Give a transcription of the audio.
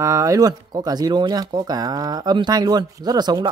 Ấy luôn, có cả gì luôn nhá, có cả âm thanh luôn, rất là sống động.